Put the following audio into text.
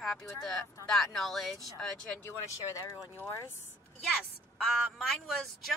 Happy with that knowledge. Jen, do you want to share with everyone yours? Yes. Mine was just